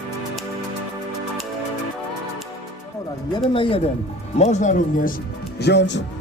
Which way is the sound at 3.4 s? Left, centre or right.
Left.